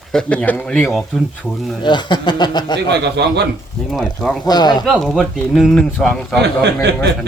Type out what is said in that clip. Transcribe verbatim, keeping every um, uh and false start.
อีหยังเรียกออกศูนย์ศูนย์เลย เด็กน้อยก็สองคน นิดหน่อยสองคนไอ้ตัวก็บ่ตีหนึ่งหนึ่งสองสองสองหนึ่งว่าซั่น